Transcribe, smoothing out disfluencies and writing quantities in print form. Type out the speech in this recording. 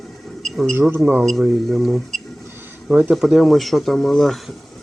В журнал вийдемо. Давайте подивимось, що там Олег.